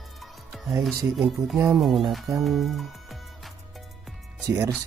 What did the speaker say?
IC inputnya menggunakan JRC.